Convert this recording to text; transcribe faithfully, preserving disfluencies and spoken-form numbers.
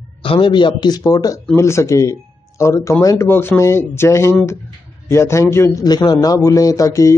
हमें भी आपकी सपोर्ट मिल सके। और कमेंट बॉक्स में जय हिंद या thank you लिखना ना भूलें ताकि।